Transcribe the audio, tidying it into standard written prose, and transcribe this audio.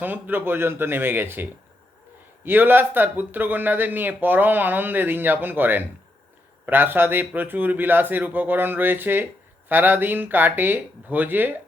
সমুদ্র পর্যন্ত নেমে গেছে। ইওলাস তার পুত্রকন্যাদের নিয়ে পরম আনন্দে দিন যাপন করেন। প্রাসাদে প্রচুর বিলাসের উপকরণ রয়েছে। সারাদিন কাটে ভোজে।